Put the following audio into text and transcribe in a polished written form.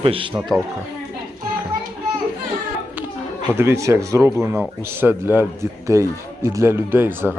Пишеш, Наталка. Подивіться, як зроблено усе для дітей і для людей взагалі.